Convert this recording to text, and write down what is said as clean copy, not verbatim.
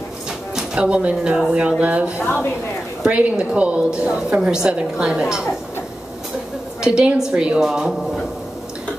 A woman we all love, braving the cold from her southern climate to dance for you all.